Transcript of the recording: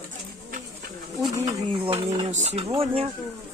Удивила меня сегодня.